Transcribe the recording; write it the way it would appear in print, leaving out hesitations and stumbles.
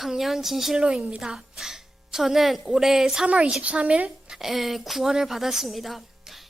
학년 진실로입니다. 저는 올해 3월 23일 구원을 받았습니다.